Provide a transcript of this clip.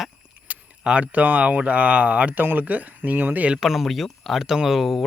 அடுத்தவங்களுக்கு நீங்கள் வந்து ஹெல்ப் பண்ண முடியும். அடுத்தவங்க.